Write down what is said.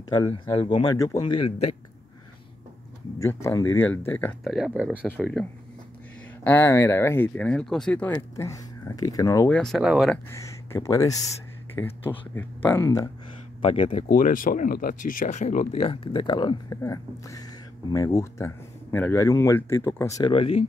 Algo más. Yo pondría el deck. Yo expandiría el deck hasta allá, pero ese soy yo. Ah, mira, ves, y tienes el cosito este aquí, que no lo voy a hacer ahora, que puedes que esto expanda para que te cure el sol y no te achichaje los días de calor. Me gusta. Mira, yo haría un huertito casero allí.